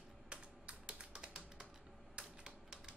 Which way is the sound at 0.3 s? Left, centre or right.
Right.